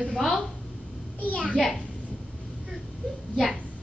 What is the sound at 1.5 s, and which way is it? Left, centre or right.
Speech, centre.